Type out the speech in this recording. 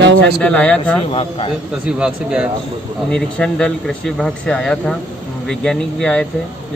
निरीक्षण दल आया था, कृषि विभाग से भी आया था। निरीक्षण दल कृषि विभाग से आया था, वैज्ञानिक भी आए थे।